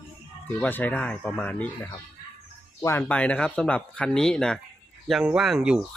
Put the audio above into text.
ถือว่าใช้ได้ประมาณนี้นะครับ ว่านไปนะครับสำหรับคันนี้นะ ยังว่างอยู่